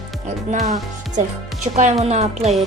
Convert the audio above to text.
На цих. Чекаємо на плеєрів.